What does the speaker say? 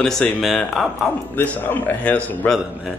To say, man, listen, I'm a handsome brother, man.